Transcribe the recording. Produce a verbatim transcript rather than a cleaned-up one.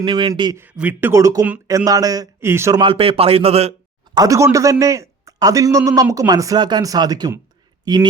വേണ്ടി വിട്ടുകൊടുക്കും എന്നാണ് ഈശ്വർ മാൽപേ പറയുന്നത്. അതുകൊണ്ട് തന്നെ അതിൽ നിന്നും നമുക്ക് മനസ്സിലാക്കാൻ സാധിക്കും, ഇനി.